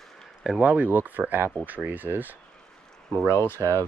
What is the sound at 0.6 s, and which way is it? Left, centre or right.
Speech, right.